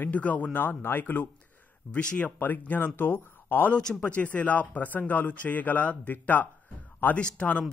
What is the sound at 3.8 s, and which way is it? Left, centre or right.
Speech, centre.